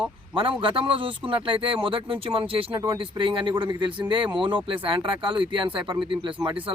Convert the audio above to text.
మనం గతంలో చూసుకున్నట్లయితే మొదటి నుంచి మనం చేసినటువంటి స్ప్రేయింగ్ అన్ని కూడా మీకు తెలిసిందే. Mono plus యాంట్రాకాల్, ethion cypermethrin plus మటిసల్.